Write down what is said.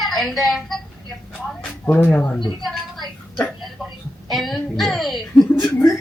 എന്തേ? ഇപ്പോഴും ഞാൻ കണ്ടു. എന്ത്?